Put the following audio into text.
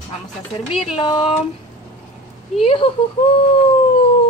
Vamos a servirlo. ¡Yujujuju!